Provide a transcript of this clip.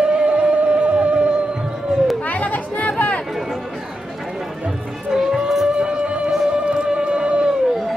পায়ে লাগাস না আবার।